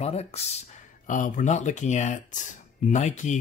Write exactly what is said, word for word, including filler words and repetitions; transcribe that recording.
Products. Uh, we're not looking at Nike.